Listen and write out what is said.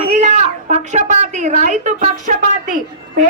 మహిళా పక్షపాతి, రైతు పక్షపాతి.